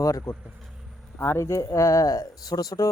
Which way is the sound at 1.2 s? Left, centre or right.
Left.